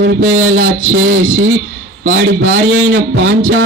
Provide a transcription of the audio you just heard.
కోల్పోయేలా చేసి వాడి భార్య అయిన.